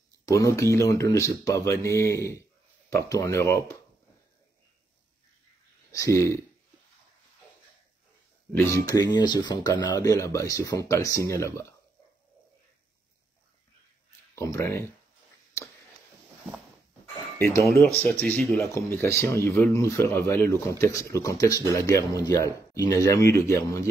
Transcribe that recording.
Pendant qu'il est en train de se pavaner partout en Europe, c'est les Ukrainiens se font canarder là-bas, ils se font calciner là-bas. Comprenez ? Et dans leur stratégie de la communication, ils veulent nous faire avaler le contexte de la guerre mondiale. Il n'y a jamais eu de guerre mondiale.